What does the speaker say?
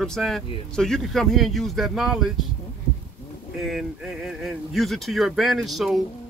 I'm saying? Yeah. So you can come here and use that knowledge and use it to your advantage. So.